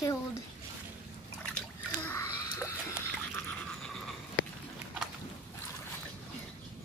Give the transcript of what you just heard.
Killed.